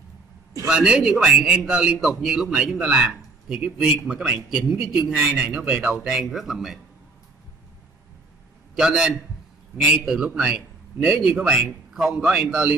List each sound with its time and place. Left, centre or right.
0.7 s a man's voice: centre
8.7 s a man's voice: centre